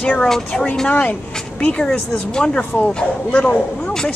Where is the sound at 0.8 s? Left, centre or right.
Left; by 2.6 s centre.